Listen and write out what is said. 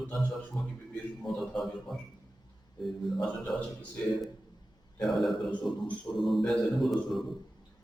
Çalışma gibi bir moda tabir var. Az önce açık liseye ile alakalı sorduğumuz sorunun benzerini burada soralım.